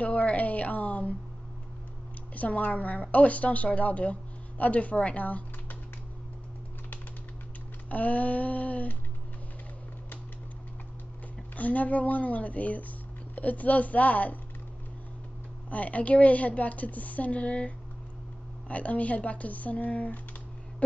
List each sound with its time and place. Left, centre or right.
0.0 s a woman's voice: left
2.3 s a woman's voice: left
7.9 s a woman's voice: left
11.5 s a woman's voice: left
15.7 s a woman's voice: left